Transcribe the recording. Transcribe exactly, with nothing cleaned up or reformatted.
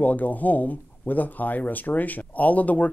Well go home with a high restoration. All of the work